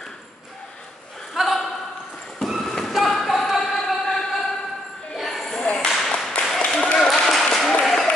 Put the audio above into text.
Muzzle. Go, go, go, go, go, go, go. Yes. Good girl.